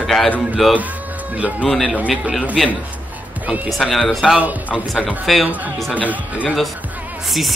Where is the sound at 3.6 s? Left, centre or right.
Centre.